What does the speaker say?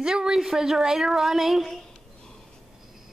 Is your refrigerator running?